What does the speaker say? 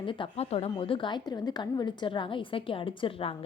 வந்து தப்பாக தொடும் போது காயத்ரி வந்து கண் விழிச்சிடுறாங்க, இசக்கி அடிச்சிடுறாங்க.